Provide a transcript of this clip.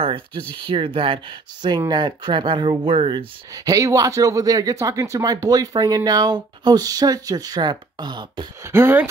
Just hear that, saying that crap out of her words. Hey, watch it over there. You're talking to my boyfriend, you know. Oh, shut your trap up.